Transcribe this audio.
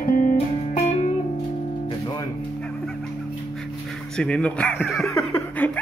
Ganon. Sininok.